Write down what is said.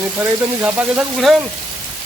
आणि परत इथं मी झापा कसा उघडन.